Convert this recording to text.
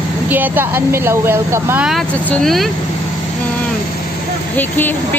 Gate ah an mi lo welcome a, chu chun hi khi.